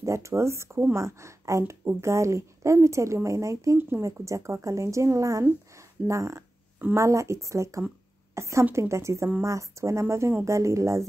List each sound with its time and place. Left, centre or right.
0.0 s speech: right